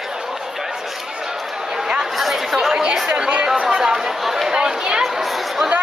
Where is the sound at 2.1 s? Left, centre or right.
Centre.